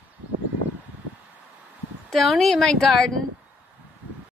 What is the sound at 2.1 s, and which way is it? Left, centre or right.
A woman's voice, centre.